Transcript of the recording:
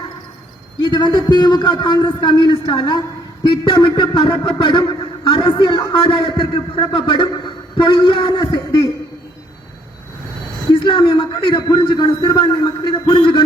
இது வந்து திமுக காங்கிரஸ் கம்யூனிஸ்டால திட்டமிட்டு பரப்பப்படும், அரசியல் ஆதாயத்திற்கு பரப்பப்படும் பொய்யான செய்தி. இஸ்லாமிய மக்கள் இதை புரிஞ்சுக்கணும், சிறுபான்மை மக்கள் இதை புரிஞ்சுக்கணும்.